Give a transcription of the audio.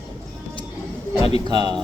아라비카.